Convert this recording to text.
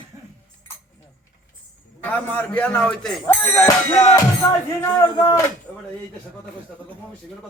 আমার বিয়া না হইতে। এই দেশে কথা কইছ না, তোকে ময়মনসিংহের।